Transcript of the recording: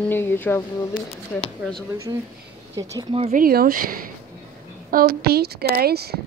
New Year's resolution to take more videos of these guys.